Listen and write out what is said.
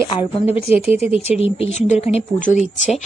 আর রূপমদের বাড়িতে যেতে যেতে দেখছি রিম্পি কি সুন্দর এখানে পুজো দিচ্ছে।